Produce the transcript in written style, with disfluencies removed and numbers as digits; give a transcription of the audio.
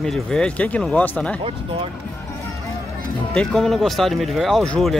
Milho verde, quem que não gosta, né? Hot dog. Não tem como não gostar de milho verde. Olha o Júlio.